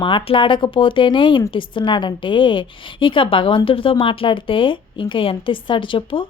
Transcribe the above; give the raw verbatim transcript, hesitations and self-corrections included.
మాట్లాడకపోతేనే ఇంత ఇస్తున్నాడంటే ఇక భగవంతుడితో మాట్లాడితే ఇంకా ఎంత ఇస్తాడు చెప్పు.